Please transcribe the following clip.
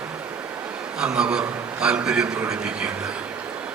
അന്നവർ താല്പര്യം പ്രകടിപ്പിക്കുകയുണ്ടായി.